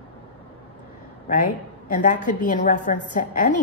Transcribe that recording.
Right? And that could be in reference to any.